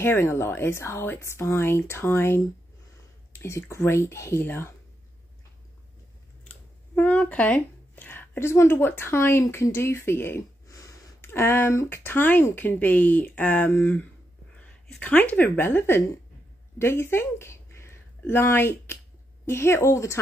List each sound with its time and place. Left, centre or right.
0.0 s speech: left
7.0 s speech: centre
10.7 s a sound: left
11.1 s speech: left
14.7 s speech: centre; by 20.2 s left